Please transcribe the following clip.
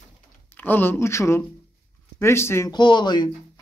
Alın, uçurun, besleyin, kovalayın.